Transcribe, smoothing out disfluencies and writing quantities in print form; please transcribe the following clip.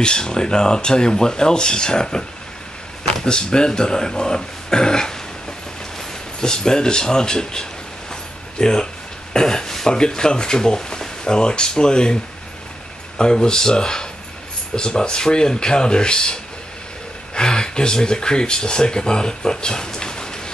Recently. Now I'll tell you what else has happened. This bed that I'm on, this bed is haunted. Yeah, I'll get comfortable. I'll explain. There's about 3 encounters. It gives me the creeps to think about it, but.